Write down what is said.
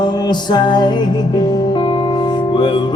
งสัย ว่า